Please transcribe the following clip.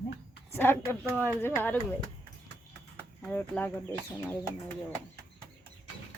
શાક કરતો મારે સારું ભાઈ. રોટલા કરી દે છે મારી મમ્મી. જોવો.